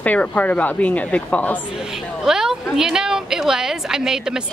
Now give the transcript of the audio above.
Favorite part about being at VicFalls? Well, you know, it was. I made the mistake.